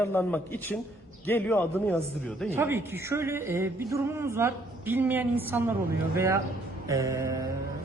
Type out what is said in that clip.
Yararlanmak için geliyor, adını yazdırıyor, değil mi? Tabii ki şöyle bir durumumuz var. Bilmeyen insanlar oluyor veya